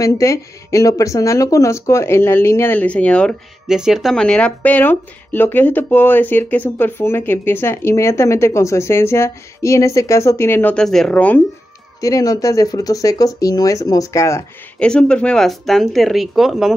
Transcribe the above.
En lo personal lo conozco en la línea del diseñador de cierta manera, pero lo que yo sí te puedo decir que es un perfume que empieza inmediatamente con su esencia y en este caso tiene notas de ron, tiene notas de frutos secos y nuez moscada. Es un perfume bastante rico. Vamos.